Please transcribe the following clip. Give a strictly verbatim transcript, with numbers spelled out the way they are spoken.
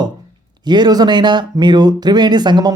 ఏ రోజునైనా మీరు త్రివేణి సంగమం.